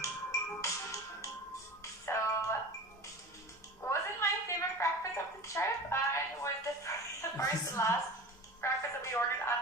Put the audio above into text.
So, wasn't my favorite breakfast of the trip. It was the first and last breakfast that we ordered at.